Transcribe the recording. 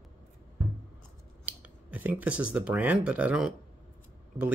I think this is the brand, but I don't believe.